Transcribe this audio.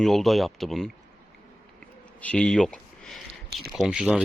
Yolda yaptı bunun. Şeyi yok. Şimdi komşudan.